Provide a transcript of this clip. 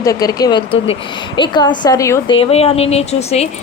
దగ్గరికి వెళ్తుంది. ఇక సరియు దేవయానిని చూసి.